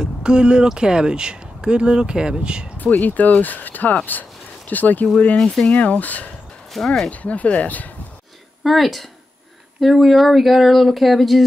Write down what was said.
A good little cabbage. Good little cabbage. We eat those tops just like you would anything else. All right, enough of that. All right, there we are. We got our little cabbages.